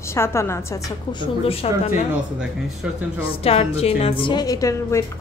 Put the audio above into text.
7 আনা। আচ্ছা, খুব সুন্দর 7 আনা। চেইন আছে দেখেন, স্টার চেইন সবার স্টার চেইন আছে। এটার ওয়েট।